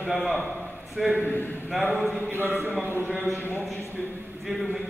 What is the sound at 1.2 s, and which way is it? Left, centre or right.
Speech, left.